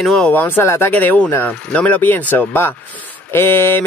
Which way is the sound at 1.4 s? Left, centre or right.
Left.